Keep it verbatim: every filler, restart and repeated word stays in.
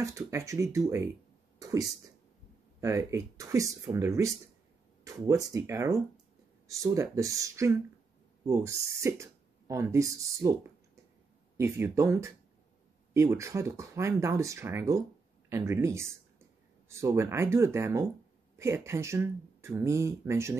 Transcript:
Have to actually do a twist, uh, a twist from the wrist towards the arrow so that the string will sit on this slope. If you don't, it will try to climb down this triangle and release. So when I do the demo, pay attention to me mentioning.